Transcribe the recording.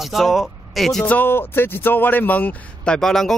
一组，欸，一组，这一组我咧问台北人讲。